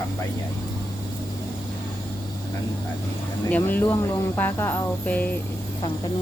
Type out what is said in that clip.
ใบใหญ่ อันนั้นอันนี้ เดี๋ยวมันร่วงลงป้าก็เอาไปฝั่งตะนู้น